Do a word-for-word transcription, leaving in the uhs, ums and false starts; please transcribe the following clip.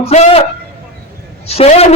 आमचं सेवा.